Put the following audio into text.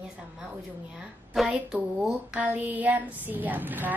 Sama ujungnya. Setelah itu kalian siapkan.